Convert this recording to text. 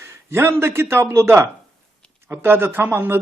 Yandaki tabloda hatta da tam anladığım.